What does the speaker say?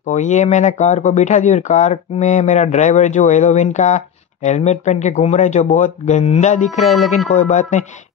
तो ये मैंने कार को बिठा दी और कार में मेरा ड्राइवर जो हेलोवीन का हेलमेट पहन के घूम रहा है, जो बहुत गंदा दिख रहा है, लेकिन कोई बात नहीं।